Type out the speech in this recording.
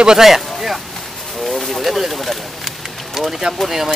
Buat saya? Iya. Oh, begitu. Lihat dulu sebentar. Oh, ini campur nih namanya.